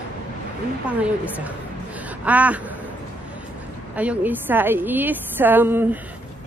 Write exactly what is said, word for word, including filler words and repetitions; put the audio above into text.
Ano pa nga yung isa? Ah! Ay, yung isa is um,